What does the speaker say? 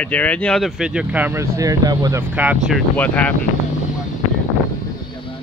Are there any other video cameras here that would have captured what happened?